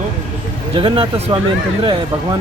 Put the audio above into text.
ಜಗನ್ನಾಥ ಸ್ವಾಮಿ ಅಂತಂದರೆ ಭಗವಾನ್.